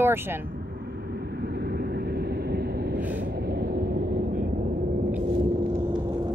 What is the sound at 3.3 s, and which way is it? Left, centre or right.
Vehicle, right.